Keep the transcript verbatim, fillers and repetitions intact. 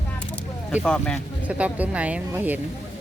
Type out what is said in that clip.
Stop แม่ Stop ตรงไหนไม่เห็น